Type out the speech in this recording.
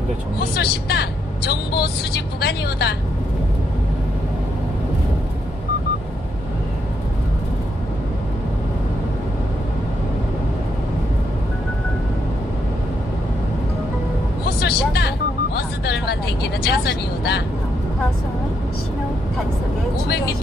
호솔식당 정보 수집 구간이오다. 호솔식당 버스들만 댕기는 차선이오다. 과속 및 신호 단속에 500m.